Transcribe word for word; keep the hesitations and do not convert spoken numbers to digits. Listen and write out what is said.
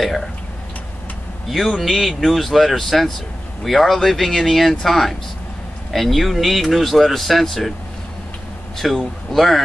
There. You need Newsletter Censored. We are living in the end times, and you need Newsletter Censored to learn.